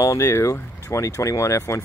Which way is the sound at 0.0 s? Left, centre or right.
Left.